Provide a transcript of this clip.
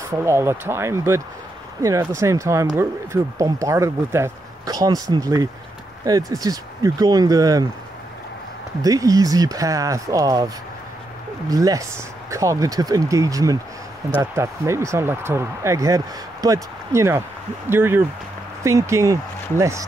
All the time, but you know, at the same time, if you're bombarded with that constantly, it's just you're going the easy path of less cognitive engagement, and that made me sound like a total egghead, but you know, you're thinking less.